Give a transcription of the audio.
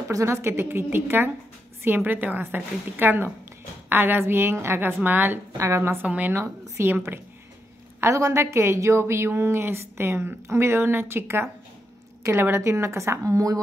Personas que te critican siempre te van a estar criticando. Hagas bien, hagas mal, hagas más o menos, siempre. Haz cuenta que yo vi un video de una chica que la verdad tiene una casa muy bonita.